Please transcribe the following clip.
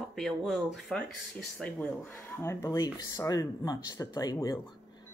Copier world, folks. Yes, they will. I believe so much that they will.